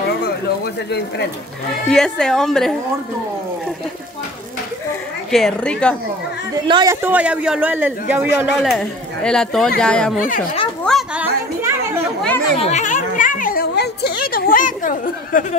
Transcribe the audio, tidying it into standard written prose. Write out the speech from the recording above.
Lo voy a hacer yo diferente. Y ese hombre. Qué rico. No, ya estuvo, ya violó el atol, ya mucho.